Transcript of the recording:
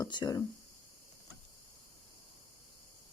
Batıyorum.